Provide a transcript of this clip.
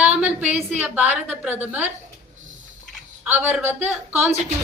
இல்லாமல் பேசிய பாரத பிரதமர் அவர் வந்து.